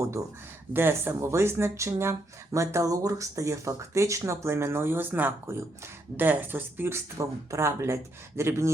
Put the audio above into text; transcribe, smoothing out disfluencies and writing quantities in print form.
Де самовизначення металург стає фактично племінною ознакою, де суспільством правлять дрібні.